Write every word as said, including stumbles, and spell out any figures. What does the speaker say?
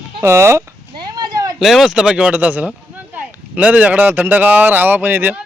हा? लय मजा वाटते. लय मस्त बाकी वाटत असं ना? मग काय. नाही, त्याच्याकडं थंडगार हवा पण येते.